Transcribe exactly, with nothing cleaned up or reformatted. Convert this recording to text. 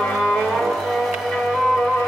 (no speech)